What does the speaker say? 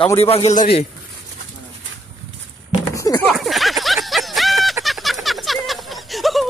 Kamu dipanggil tadi.